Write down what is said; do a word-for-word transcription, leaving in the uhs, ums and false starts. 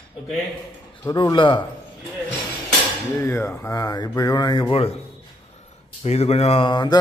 Okay. சொருவுல ஐயோ. ஆ, இப்போ இவனை இங்கே போடு. இப்போ இது கொஞ்சம் அந்த.